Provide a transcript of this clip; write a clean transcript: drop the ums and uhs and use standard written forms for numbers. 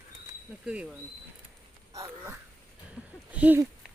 നിൽക്കുകയാണ്.